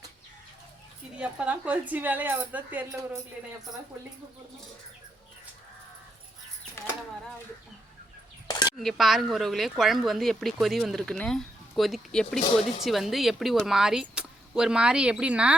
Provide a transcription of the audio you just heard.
இது எப்போ தான் கொதிச்சு வேலையை அவர் தான் தெரியல உறவுகளே. நான் எப்போ தான் கொல்லிக்கு போகிறோம், நேரம் வர ஆகுது. இங்கே பாருங்க உறவுகளே, குழம்பு வந்து எப்படி கொதி வந்திருக்குன்னு. எப்படி கொதிச்சு வந்து எப்படி ஒரு மாதிரி எப்படின்னா.